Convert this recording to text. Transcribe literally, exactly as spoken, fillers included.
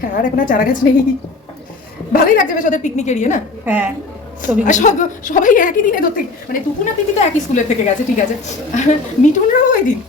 আর এখন আর চারা গাছ নেই। ভালোই লাগছে বেশ ওদের পিকনিক এড়িয়ে না? হ্যাঁ, ছবি। আর সব সবাই একই দিনে ধরতে, মানে তুপুনা প্রীতি তো একই স্কুলের থেকে গেছে, ঠিক আছে, মিটুনরাও ওই দিন।